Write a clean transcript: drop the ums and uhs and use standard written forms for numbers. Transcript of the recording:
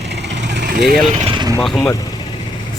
AL Mohammed.